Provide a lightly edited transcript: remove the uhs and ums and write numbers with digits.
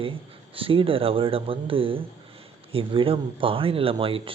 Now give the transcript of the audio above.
சீடர் அவரிடம் வந்து, இவ்விடம் பாலை நிலமாயிற்று.